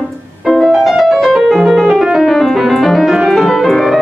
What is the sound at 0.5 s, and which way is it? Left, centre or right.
Music, centre.